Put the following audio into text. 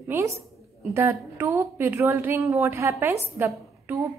Means the two pyrrole ring, what happens? The two